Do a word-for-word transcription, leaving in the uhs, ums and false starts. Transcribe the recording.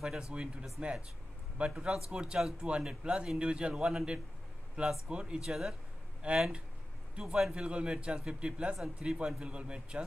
Fighters win today's match. But total score chance two hundred plus, individual one hundred plus score each other, and two point field goal made chance fifty plus and three point field goal made chance.